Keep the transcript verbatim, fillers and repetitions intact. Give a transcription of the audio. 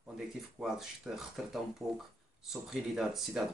Onde é que tive quadros ki ta retratá un poku sobre realidade de sidade.